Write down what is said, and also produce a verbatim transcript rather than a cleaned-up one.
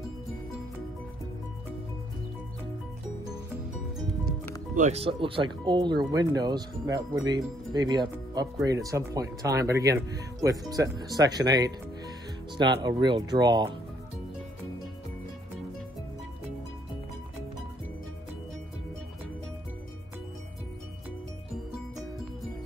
Looks, looks like older windows. That would be maybe a upgrade at some point in time. But again, with se- Section eight, it's not a real draw.